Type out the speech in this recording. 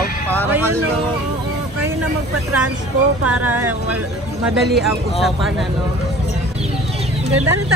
Ayun Parang ano oo, kayo na magpa-transpo para madali ang usapan, ano. Ganda.